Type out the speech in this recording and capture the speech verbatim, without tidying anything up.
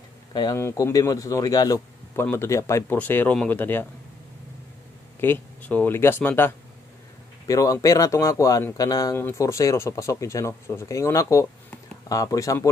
Kay ang kombi mo sa itong regalo, puan mo to diya five four zero man gud ta diya. Okay? So ligas man ta. Pero ang pair na to nga kuan kanang four zero, so pasok yun siya, no. So sa kaingon nako, uh, for example.